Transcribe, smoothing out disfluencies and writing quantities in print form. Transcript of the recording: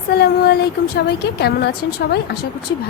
আসসালামু আলাইকুম সবাইকে, কেমন আছেন সবাই? আশা করছি।